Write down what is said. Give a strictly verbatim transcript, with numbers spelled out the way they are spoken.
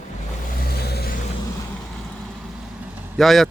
야야.